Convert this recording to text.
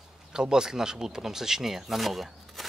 Колбаски наши будут потом сочнее намного.